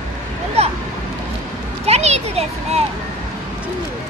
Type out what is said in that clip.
なんだ、ジャニーズですね。